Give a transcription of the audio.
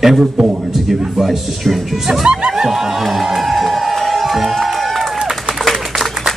Ever born to give advice to strangers. That's what the fuck I'm here on earth for. Okay?